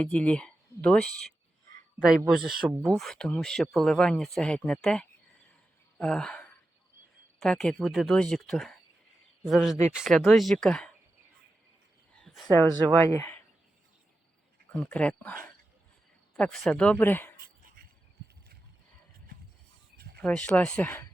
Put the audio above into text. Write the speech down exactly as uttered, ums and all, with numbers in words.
Неділі дощ. Дай Боже, щоб був, тому що поливання — це геть не те. А так як буде дощик, то завжди після дощика все оживає конкретно. Так, все добре. Пройшлася.